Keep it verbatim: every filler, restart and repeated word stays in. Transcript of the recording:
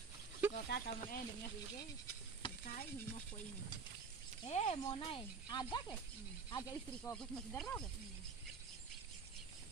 Ko kakak man eh dengan ke. Kai ni mau ini. Eh, monai, agak ke? Agak istri kau masih darah ke?